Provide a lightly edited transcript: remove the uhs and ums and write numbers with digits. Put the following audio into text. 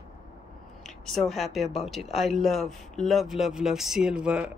So happy about it. I love, love, love, love silver.